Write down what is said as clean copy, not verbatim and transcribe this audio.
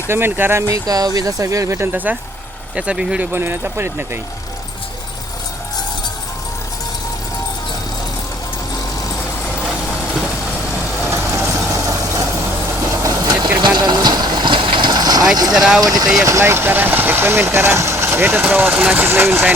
Comment करा. मी का जसा वेळ भेटेन तसा त्याचा बी व्हिडिओ बनवण्याचा प्रयत्न करीन. शेतकरी बांधवांनो, माहिती जर आवडली तर एक लाईक करा, एक कमेंट करा. भेटत राहू आपण अशीच नवीन काही.